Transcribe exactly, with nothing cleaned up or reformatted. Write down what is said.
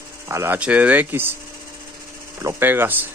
A la H D D X. Lo pegas.